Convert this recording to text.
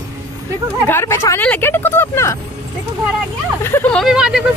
देखो घर पहचाने लग गया टिक्कू तू अपना। देखो घर आ गया। मम्मी वहाँ देखो।